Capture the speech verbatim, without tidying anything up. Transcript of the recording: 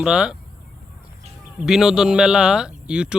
আমরা বিনোদন মেলা ইউটিউব।